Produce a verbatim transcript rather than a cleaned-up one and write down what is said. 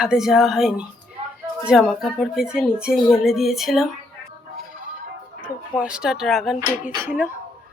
ছাদে যাওয়া হয়নি, জামা কাপড় কেচে নিচেই মেলে দিয়েছিলাম। তো পাঁচটা ড্রাগন পেকেছিল।